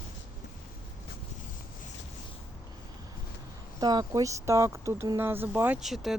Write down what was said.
Так, ось так тут у нас, бачите.